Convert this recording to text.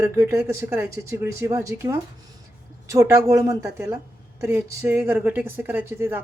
गरगटे कसे करायचे, चिगळीची भाजी किंवा छोटा गोळ म्हणतात त्याला, तर ह्याचे गरगटे कसे करायचे ते.